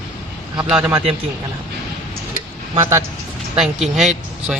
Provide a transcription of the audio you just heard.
ครับเราจะมาเตรียมกิ่งกันนะครับ มาตัดแต่งกิ่งให้สวย